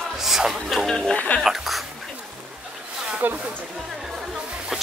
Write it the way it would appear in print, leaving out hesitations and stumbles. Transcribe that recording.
参道を歩く。こっち。